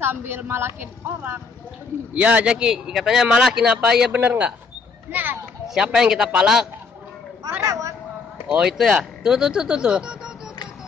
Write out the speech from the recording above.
Sambil malakin orang. Ya, Jaki, katanya malakin apa? Iya bener nggak? Benar. Siapa yang kita palak? Orang. Oh itu ya. Tuh tuh tuh tuh tuh.